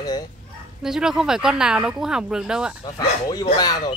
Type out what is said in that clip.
Thế. Nói chung là không phải con nào nó cũng học được đâu ạ. Nó phải bố Ibo 3 rồi.